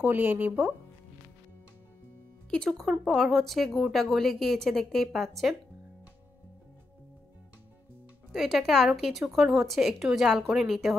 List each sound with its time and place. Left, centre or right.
0.0 s speech: right
2.5 s speech: centre
8.3 s a woman's voice: centre